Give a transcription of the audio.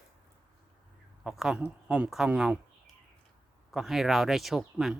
เอาเข้าห่มเข้าเงา ก็ให้เราได้โชคมั่ง